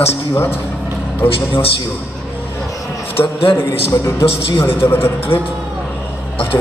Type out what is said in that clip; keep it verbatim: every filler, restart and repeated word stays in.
Zpívat, ale už neměl sílu. V ten den, kdy jsme dostříhali tenhle ten klip a chtěli